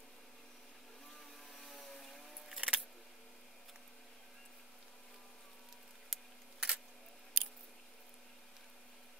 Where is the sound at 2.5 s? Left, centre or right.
Centre.